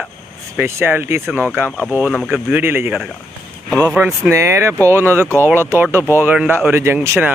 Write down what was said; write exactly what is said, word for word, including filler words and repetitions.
Specialities നോക്കാം. അപ്പോൾ നമുക്ക് വീഡിയോയിലേക്ക് കിടക്കാം. അപ്പോൾ ഫ്രണ്ട്സ്, നേരെ പോകുന്നത് കോവളത്തോട്ട് പോകേണ്ട ഒരു ജംഗ്ഷനാണ്.